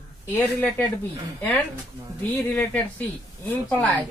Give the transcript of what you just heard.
A related B and B related C implies।